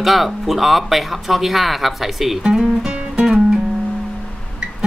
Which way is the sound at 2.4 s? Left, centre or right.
Centre.